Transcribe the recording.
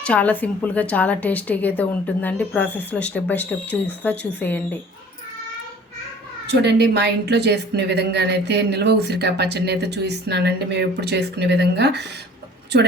చాలా సింపుల్గా చాలా టేస్టీగా అయితే ఉంటుందండి. ప్రాసెస్లో step by step చూపిస్తా, చూసేయండి. చూడండి, మా ఇంట్లో చేసుకునే విధంగానైతే నిల్వ ఉసిరికాయ పచ్చడిని అయితే చూపిస్తున్నానండి. మేము ఎప్పుడు చేసుకునే విధంగా. చూడండి.